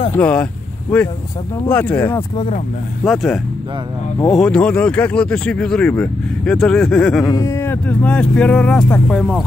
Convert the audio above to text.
Да. Вы С одной лодки Латвия. 12 килограмм, да. Латвия? Да. О, ну, как латыши без рыбы? Это же... Нет, ты знаешь, первый раз так поймал.